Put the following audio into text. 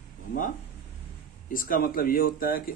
घुमा। इसका मतलब ये होता है कि।